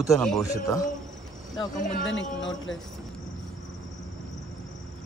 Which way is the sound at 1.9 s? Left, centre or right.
Left.